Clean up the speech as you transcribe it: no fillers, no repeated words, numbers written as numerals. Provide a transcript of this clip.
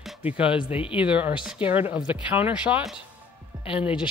Because they either are scared of the counter shot and they just